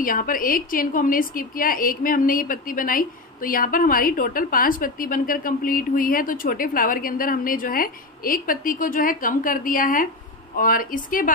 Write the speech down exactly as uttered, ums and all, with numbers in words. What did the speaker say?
यहाँ पर एक चेन को हमने स्किप किया, एक में हमने ये पत्ती बनाई, तो यहाँ पर हमारी टोटल पांच पत्ती बनकर कंप्लीट हुई है। तो छोटे फ्लावर के अंदर हमने जो है एक पत्ती को जो है कम कर दिया है। और इसके बाद।